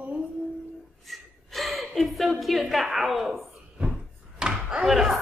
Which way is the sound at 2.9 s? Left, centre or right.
Centre.